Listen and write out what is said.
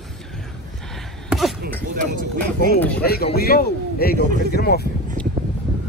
Hold that one too. Oh, there you go, Weave. There you go, Chris. Get him off you.